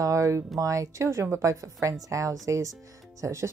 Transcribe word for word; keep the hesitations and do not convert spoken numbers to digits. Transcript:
So my children were both at friends' houses, so it was just